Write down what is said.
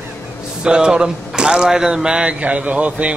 So, I told him. Highlight of the mag out of the whole thing.